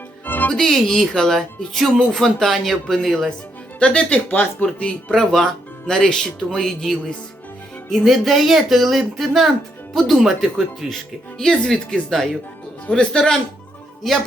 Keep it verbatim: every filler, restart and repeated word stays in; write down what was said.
Куди я їхала і чому в фонтані опинилась? Та де техпаспорт і права нарешті то мої ділись? І не дає той лейтенант подумати хоч трішки. Я звідки знаю? В ресторан я.